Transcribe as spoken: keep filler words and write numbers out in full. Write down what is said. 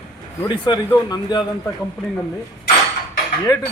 ನೋಡಿ ಸರ್, ಇದು ನಮ್ಮದೇ ಆದಂಥ ಕಂಪ್ನಿನಲ್ಲಿ ಎ ಟು.